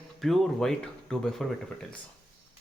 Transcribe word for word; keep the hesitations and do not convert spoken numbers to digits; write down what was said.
Pure white two by four vitrified tiles.